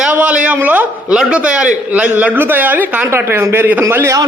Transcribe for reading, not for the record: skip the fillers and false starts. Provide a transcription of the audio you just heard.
దేవాలయంలో లడ్లు తయారీ కాంట్రాక్టర్ పేరు. ఇతను మళ్ళీ.